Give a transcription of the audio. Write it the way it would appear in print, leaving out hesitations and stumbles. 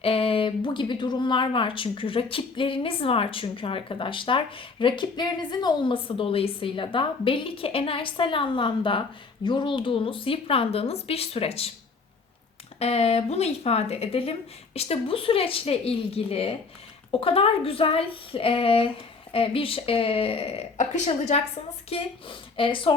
Bu gibi durumlar var çünkü. Rakipleriniz var çünkü arkadaşlar. Rakiplerinizin olması dolayısıyla da belli ki enerjisel anlamda yorulduğunuz, yıprandığınız bir süreç. Bunu ifade edelim. İşte bu süreçle ilgili o kadar güzel bir akış alacaksınız ki.